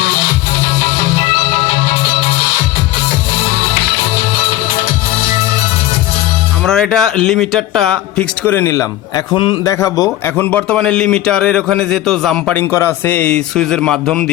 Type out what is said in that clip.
আমরা এটা লিমিটারটা ফিক্সড করে নিলাম। এখন দেখাবো, এখন বর্তমানে লিমিটারের ওখানে যেহেতু জাম্পারিং করা আছে এই সুইচের মাধ্যম দিয়ে।